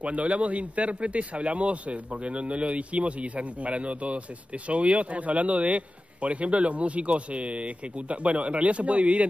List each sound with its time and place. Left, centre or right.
0.0 s a man's voice: right